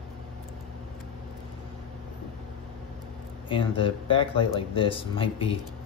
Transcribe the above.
And the backlight like this might be